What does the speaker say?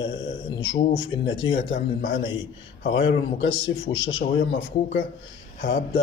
نشوف النتيجة هتعمل معانا إيه. هغير المكثف والشاشة وهي مفكوكة هبدأ.